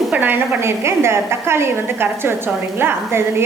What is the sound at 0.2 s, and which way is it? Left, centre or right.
A woman's voice, right.